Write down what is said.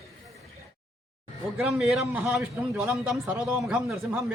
ఉగ్రం వీరం మహావిష్ణుం జ్వలంతం సర్వతోముఖం నరసింహం.